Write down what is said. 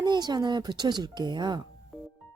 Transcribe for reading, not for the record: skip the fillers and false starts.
카네이션을 붙여줄게요.